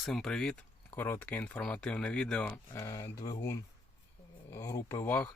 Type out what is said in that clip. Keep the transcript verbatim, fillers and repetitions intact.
Всім привіт! Коротке інформативне відео. Е, Двигун групи ВАГ.